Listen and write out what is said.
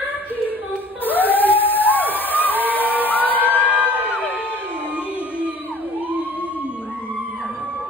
Keep on falling.